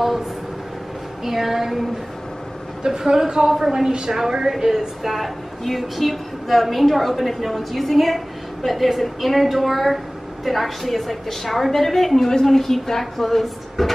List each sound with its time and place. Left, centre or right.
1.2 s a woman's voice: centre
5.1 s a woman's voice: centre